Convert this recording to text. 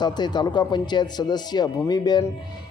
સાથે તાલુકા પંચાયત સદસ્ય ભૂમિબેન.